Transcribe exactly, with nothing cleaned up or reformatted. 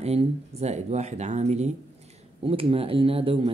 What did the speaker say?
N زائد واحد عاملة. ومثل ما قلنا دوما.